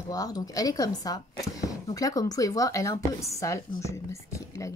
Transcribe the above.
Miroir. Donc elle est comme ça. Donc là, comme vous pouvez voir, elle est un peu sale. Donc je vais masquer la